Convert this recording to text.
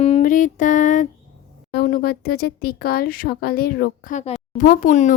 অমৃতা। অনুবাদ হচ্ছে ত্রিকাল সকালের রক্ষাকারী। শুভ পুণ্য।